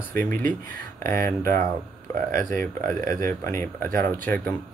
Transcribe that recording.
Family and as a মানে যারা হচ্ছে একদম।